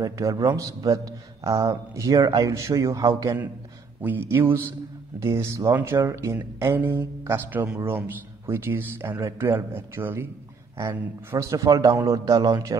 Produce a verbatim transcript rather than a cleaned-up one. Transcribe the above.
twelve ROMs, but uh, here I will show you how can we use this launcher in any custom ROMs, which is Android twelve actually. And first of all, download the launcher.